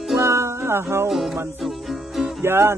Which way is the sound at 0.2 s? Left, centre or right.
Right.